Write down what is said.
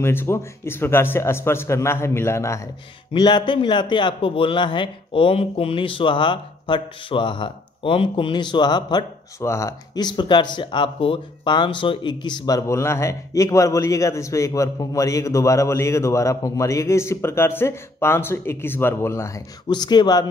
मिर्च को इस प्रकार से स्पर्श करना है, मिलाना है। मिलाते मिलाते आपको बोलना है ओम कुमनी स्वाहा फट स्वाहा, ओम कुमनी स्वाहा फट स्वाहा। इस प्रकार से आपको 521 बार बोलना है। एक बार बोलिएगा तो इस पर एक बार फूंक मारिएगा, दोबारा बोलिएगा दोबारा फूंक मारिएगा, इसी प्रकार से 521 बार बोलना है। उसके बाद।